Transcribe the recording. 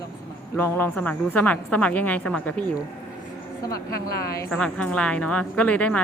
ลองสมัคร ลองสมัครดูสมัครยังไงสมัครกับพี่อิ๋ว สมัครทางไลน์ สมัครทางไลน์เนาะก็เลยได้มา